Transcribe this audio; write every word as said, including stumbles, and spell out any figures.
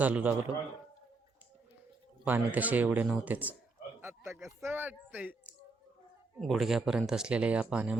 चालू लागलो. पाणी तसे एवढे नव्हतेच. आता कसं वाटतंय? गुडघ्यापर्यंत असलेल्या या पाण्या.